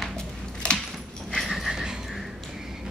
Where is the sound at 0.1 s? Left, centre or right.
Centre.